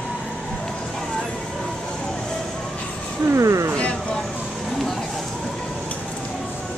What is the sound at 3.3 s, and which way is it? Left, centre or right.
Speech, right.